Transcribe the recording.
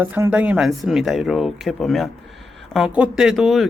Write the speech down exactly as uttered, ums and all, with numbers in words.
상당히 많습니다. 이렇게 보면 어, 꽃대도.